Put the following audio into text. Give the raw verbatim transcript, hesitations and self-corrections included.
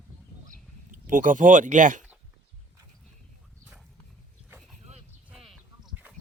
ปลูกข้าวโพดอีกแล้ว